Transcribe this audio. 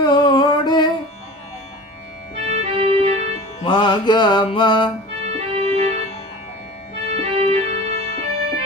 മ ഗ മ.